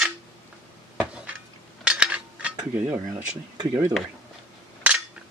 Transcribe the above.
Could go the other way around actually. Could go either way.